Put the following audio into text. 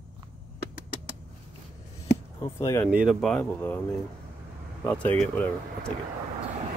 I don't feel like I need a Bible though. I mean, I'll take it, whatever. I'll take it.